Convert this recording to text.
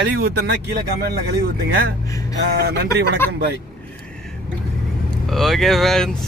கழுவி ஊத்துனா கீழே கமெண்ட்ல கழுவி ஊத்துங்க. நன்றி, வணக்கம், பாய். Okay friends.